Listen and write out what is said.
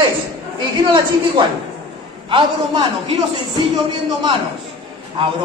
Y giro a la chica igual. Abro manos, giro sencillo abriendo manos. Abro.